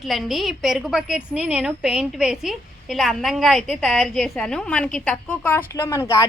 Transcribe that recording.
అండి, ఈ పెరుగు బకెట్స్ని నేను పెయింట్ వేసి ఇలా అందంగా అయితే తయారు చేశాను. మనకి తక్కువ కాస్ట్లో మన గార్డెన్.